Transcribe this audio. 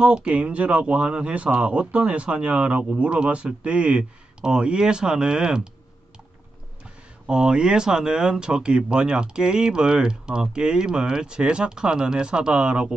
카카오게임즈라고 하는 회사 어떤 회사냐라고 물어봤을 때 이 회사는 저기 뭐냐 게임을 제작하는 회사다라고.